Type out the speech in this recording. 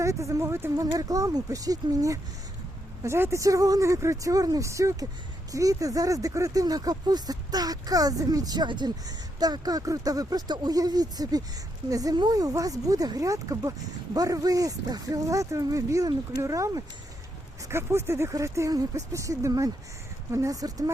Бажаєте замовити в мене рекламу, пишіть мені. Бажаєте червону ікру, чорну, щуки, квіти, зараз декоративна капуста. Така замечательна, така крута. Ви просто уявіть собі, зимою у вас буде грядка барвиста, фіолетовими, білими кольорами з капусти декоративної. Поспішіть до мене. У мене асортимент.